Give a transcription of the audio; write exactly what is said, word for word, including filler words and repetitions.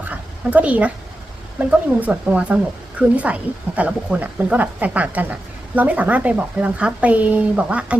ค่ะ มันก็ดีนะ มันก็มีมุมส่วนตัวสงบ คือนิสัยของแต่ละบุคคลอ่ะ มันก็แบบแตกต่างกันอ่ะ เราไม่สามารถไปบอกไปบังคับไปบอกว่าอัน